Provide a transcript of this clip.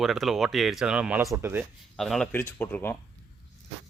ஒரு இடத்துல ஓட்டையாயிருச்சு, அதனால் மழை சொட்டுது, அதனால் பிரித்து போட்டிருக்கோம்.